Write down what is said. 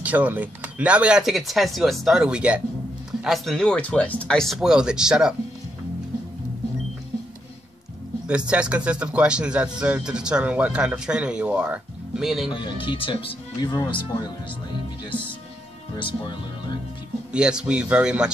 Killing me. Now we gotta take a test to see what starter we get. That's the newer twist. I spoiled it. Shut up. This test consists of questions that serve to determine what kind of trainer you are. Meaning... Oh yeah, key tips. We ruin spoilers. Like, we're spoiler alert people. Yes, we very much